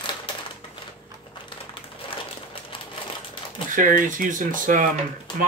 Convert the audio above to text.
Sherry's using some